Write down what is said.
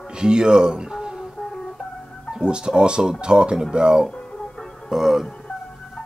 He was also talking about